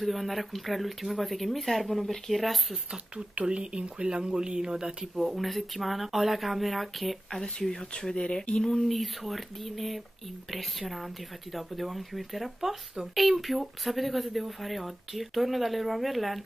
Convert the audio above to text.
Devo andare a comprare le ultime cose che mi servono perché il resto sta tutto lì in quell'angolino da tipo una settimana. Ho la camera che adesso io vi faccio vedere in un disordine impressionante, infatti dopo devo anche mettere a posto. E in più, sapete cosa devo fare oggi? Torno dalle Leroy Merlin.